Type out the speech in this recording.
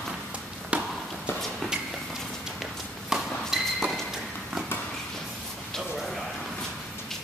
Oh, right.